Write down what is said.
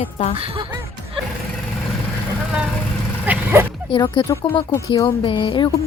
했다. 이렇게 조그맣고 귀여운 배에 7.